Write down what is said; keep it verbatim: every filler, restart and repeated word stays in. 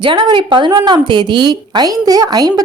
ஜனவரி பதினொன்னாம் தேதி ஐந்து ஐம்பத்தி.